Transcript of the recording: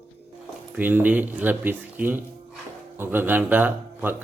పిండి ఇలా పిసికి ఒక గంట పక్క.